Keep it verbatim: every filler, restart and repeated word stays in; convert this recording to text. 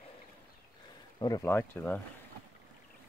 I would have liked to though.